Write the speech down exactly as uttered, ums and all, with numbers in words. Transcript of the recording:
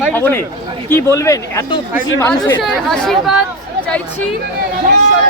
ভবনে কি বলবেন, এত খুশি মানুষের? মানুষের আশীর্বাদ চাইছি। ঈশ্বরের।